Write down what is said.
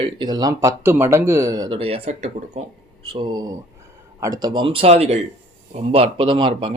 இதெல்லாம் 10 மடங்கு அதோடைய எஃபெக்டை கொடுக்கும். ஸோ அடுத்த வம்சாதிகள் ரொம்ப அற்புதமாக இருப்பாங்க.